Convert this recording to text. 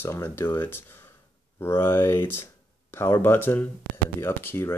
So I'm going to do it right power button and the up key right.